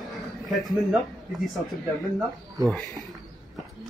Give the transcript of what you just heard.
كانت منا l'édition تبدا منا.